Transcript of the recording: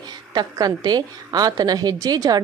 ತಕ್ಕಂತೆ ಆತನ ಹೆಜ್ಜೆ.